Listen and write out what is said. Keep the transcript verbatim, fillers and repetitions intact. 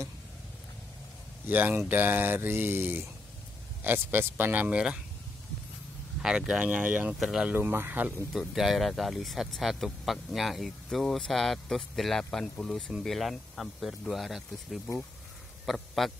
Yang dari S P S Panamera harganya yang terlalu mahal untuk daerah Kalisat, satu paknya itu seratus delapan puluh sembilan, hampir dua ratus ribu per pak.